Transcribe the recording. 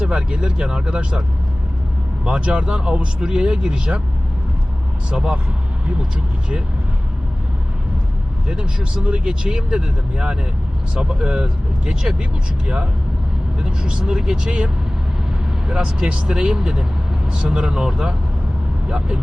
Sefer gelirken arkadaşlar Macar'dan Avusturya'ya gireceğim. Sabah 1.30-2. Dedim şu sınırı geçeyim de dedim yani sabah gece 1.30 ya. Dedim şu sınırı geçeyim. Biraz kestireyim dedim sınırın orada. Ya.